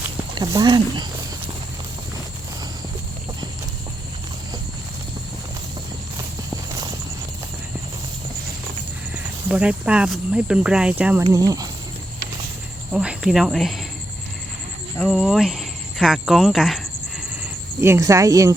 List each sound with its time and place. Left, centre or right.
0.3 s speech: centre
9.1 s speech: centre
12.9 s speech: centre
14.9 s speech: centre